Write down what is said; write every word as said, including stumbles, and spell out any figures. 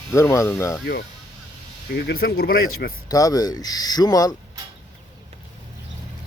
Kırmadın daha. Yok. Çünkü kırsam kurbana yetişmez. Tabii şu mal.